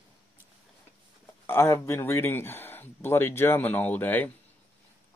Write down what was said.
I have been reading bloody German all day.